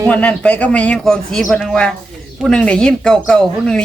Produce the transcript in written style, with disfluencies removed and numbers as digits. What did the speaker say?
งวดนั้นไปก็ไม่ยังของสีเพิ่นนังว่า ผู้หนึ่งได้ยินเก่าๆผู้หนึ่ง